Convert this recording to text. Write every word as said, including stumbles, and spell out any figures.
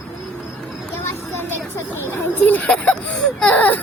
Yavaş dönmek çok eğlenceli.